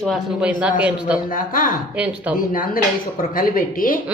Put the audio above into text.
వాసన పోయిందాక వేయించుతాం. దీన్ని అందులో వేసి ఒకరు కలిపెట్టి.